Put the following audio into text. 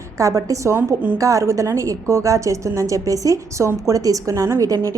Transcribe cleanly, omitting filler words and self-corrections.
కాబట్టి సోంపు ఇంకా అరుగుదలని ఎక్కువగా చేస్తుందని చెప్పేసి సోంపు కూడా తీసుకున్నాను. వీటన్నిటి.